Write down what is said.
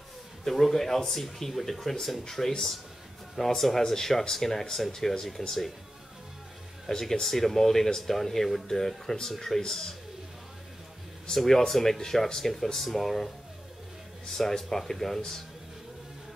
The Ruger LCP with the Crimson Trace, and also has a sharkskin accent too, as you can see. As you can see, the molding is done here with the Crimson Trace. So we also make the sharkskin for the smaller size pocket guns.